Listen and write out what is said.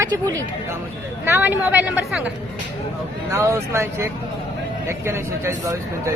बोली. नाव आणि mobile number सांगा. नाव उस्मान शेख, 91462245.